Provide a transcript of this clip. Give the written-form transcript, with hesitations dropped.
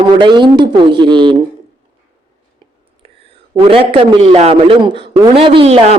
உடைந்து போகிறேன். உறக்கமில்லாமலும் உணவில்லாமலும்.